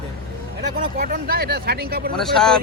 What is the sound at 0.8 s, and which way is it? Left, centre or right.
Speech, right.